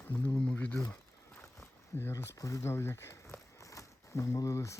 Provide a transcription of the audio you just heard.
В минулому відео я розповідав, як ми молилися.